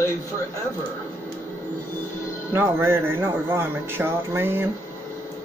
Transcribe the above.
Forever. Not really, not if I'm in charge, man.